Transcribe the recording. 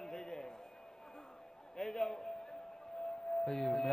થઈ જાય. લઈ જાઓ. ભાઈ.